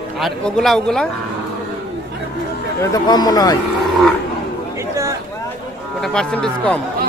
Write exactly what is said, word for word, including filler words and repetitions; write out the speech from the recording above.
আর ওগুলা ওগুলা এটা তো কম মনে হয়, ওটা পার্সেন্টেজ কম।